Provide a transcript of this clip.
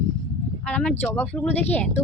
আর আমার জবা ফুলগুলো দেখে এত।